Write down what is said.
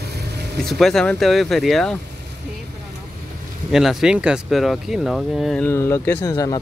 Y supuestamente hoy es feriado. Sí, pero no. En las fincas, pero aquí no, en lo que es en San